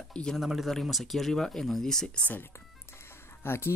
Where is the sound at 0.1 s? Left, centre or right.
Centre.